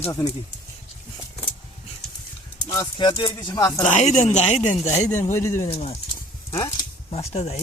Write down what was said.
আছে নাকি মাছ খেতে এই দিছে মাছ। যাই দেন, যাই দেন, যাই দেন, ভরে দেবেন মাছ। হ্যাঁ। মাছটা যাই।